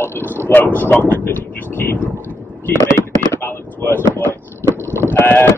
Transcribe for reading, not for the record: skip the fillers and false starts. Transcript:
that's load stronger, because you just keep making the imbalance worse and worse.